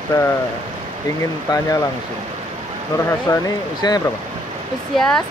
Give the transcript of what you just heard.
Kita ingin tanya langsung. Nurhasa ini usianya berapa? Usia